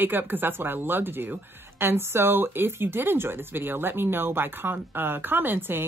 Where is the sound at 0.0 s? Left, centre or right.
Right.